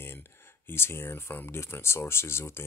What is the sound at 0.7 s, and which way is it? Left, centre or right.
Speech, left.